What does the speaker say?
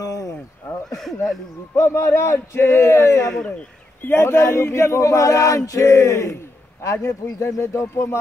A ona lubi pomarańcze. Ja ona lubi pomarańcze. A nie pójdziemy do pomarańczy.